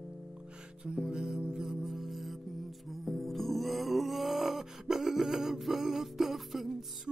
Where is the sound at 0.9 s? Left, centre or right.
Centre.